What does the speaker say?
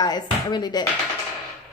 Guys. I really did.